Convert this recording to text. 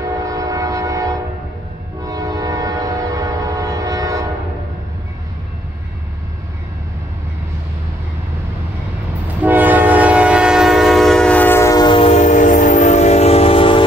(no speech)